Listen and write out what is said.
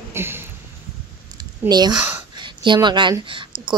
Nih, dia makan.